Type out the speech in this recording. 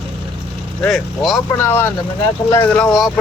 ஏய், ஓப்பன் ஆவா அந்த மாதிரி நேரத்தில் இதெல்லாம் ஓப்பன்.